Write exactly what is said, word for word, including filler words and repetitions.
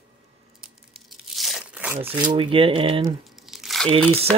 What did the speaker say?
Let's see what we get in eighty-seven.